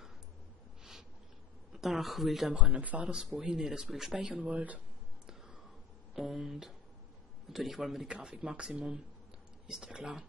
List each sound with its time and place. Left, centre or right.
1.7 s a woman's voice: centre
2.6 s a man's voice: centre